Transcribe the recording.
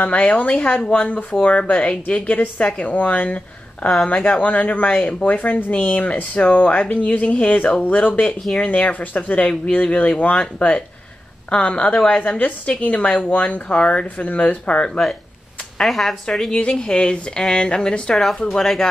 I only had one before, but I did get a second one. I got one under my boyfriend's name, so I've been using his a little bit here and there for stuff that I really, really want, but otherwise I'm just sticking to my one card for the most part, but I have started using his, and I'm going to start off with what I got.